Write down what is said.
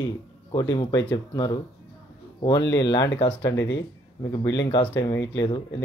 1,30 కోటి చెప్తున్నారు. Only land cost అండి ఇది. మీకు బిల్డింగ్ కాస్ట్ ఏమి వేయట్లేదు.